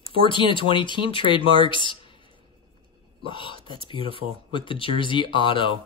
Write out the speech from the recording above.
14 of 20, team trademarks. Oh, that's beautiful with the jersey auto.